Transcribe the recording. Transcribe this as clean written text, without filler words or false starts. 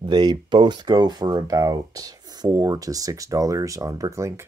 They both go for about $4 to $6 on Bricklink.